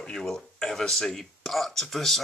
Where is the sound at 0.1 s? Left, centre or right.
Centre.